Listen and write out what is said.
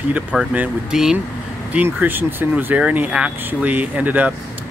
Department with Dean. Dean Christensen was there, and he actually ended up